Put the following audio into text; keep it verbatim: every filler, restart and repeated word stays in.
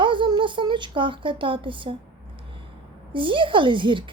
Разом на саночках кататися. З'їхали з гірки.